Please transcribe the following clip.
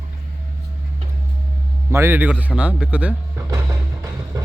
মাটি রেডি করতেছ না বেকুদে?